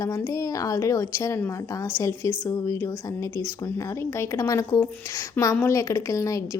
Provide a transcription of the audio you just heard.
మంది ఆల్రెడీ వచ్చారనమాట. Selfies, videos అన్నీ తీసుకుంటున్నారు. ఇంకా ఇక్కడ మనకు మామూలు ఎక్కడికి వెళ్ళినా.